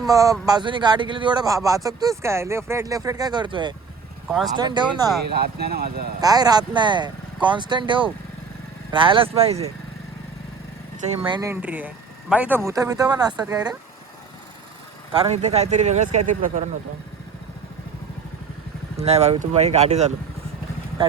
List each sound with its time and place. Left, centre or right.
0.0 s speech: centre
5.3 s speech: right
6.1 s speech: centre
11.2 s speech: centre
15.1 s speech: centre
18.9 s speech: centre